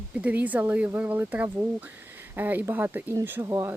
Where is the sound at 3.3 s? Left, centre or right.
Right.